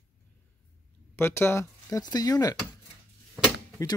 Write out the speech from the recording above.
But that's the unit. We do